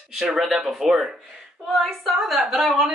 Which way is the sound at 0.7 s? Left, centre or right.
Centre.